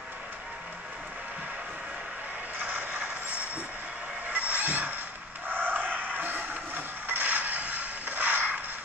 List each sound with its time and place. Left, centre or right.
2.6 s vehicle: centre
4.3 s music: right
5.5 s a sound: right